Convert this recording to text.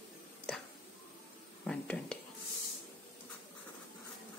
120.